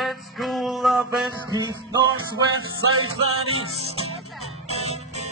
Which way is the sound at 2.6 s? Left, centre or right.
Right.